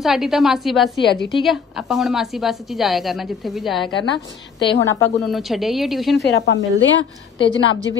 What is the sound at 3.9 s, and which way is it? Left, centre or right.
Speech, centre.